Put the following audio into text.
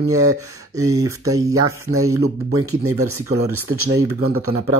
W tej jasnej lub błękitnej wersji kolorystycznej wygląda to naprawdę.